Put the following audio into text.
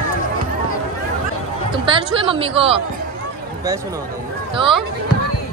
तुम पैर छुए मम्मी को? पैर छूना होता है। तो?